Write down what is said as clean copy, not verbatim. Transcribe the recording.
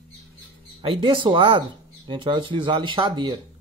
Aí desse lado, a gente vai utilizar a lixadeira.